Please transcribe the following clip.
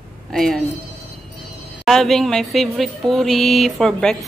Ayan. Having my favorite puri for breakfast.